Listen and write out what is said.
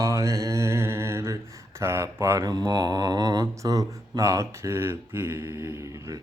মায়ের খ্যাপার মতো না খেপিলে।